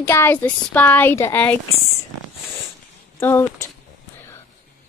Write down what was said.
Guys, the spider eggs. Don't.